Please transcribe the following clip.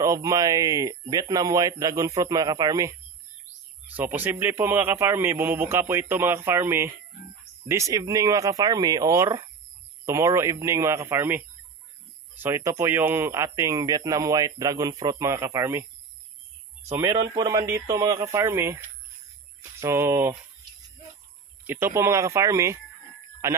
Of my Vietnam White Dragon Fruit, mga ka-farmy. So posible po, mga ka-farmy, bumubuka po ito, mga ka-farmy, this evening, mga ka-farmy, or tomorrow evening, mga ka-farmy. So ito po yung ating Vietnam White Dragon Fruit, mga ka-farmy. So meron po naman dito, mga ka-farmy. So ito po, mga ka-farmy.